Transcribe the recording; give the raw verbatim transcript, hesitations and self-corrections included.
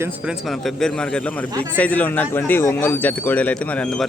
Friends, మనం పెబ్బేరు మార్కెట్లో మరి బిగ్ సైజులో ఉన్నటువంటి ఒంగోలు జత కోడలు అయితే మరి అందుబాటులో.